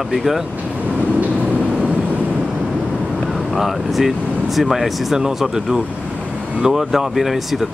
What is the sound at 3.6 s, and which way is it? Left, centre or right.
Speech, centre.